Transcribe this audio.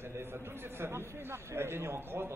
À toute cette famille a gagné en cross.